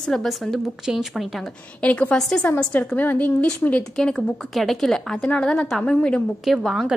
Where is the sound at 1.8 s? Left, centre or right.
Centre.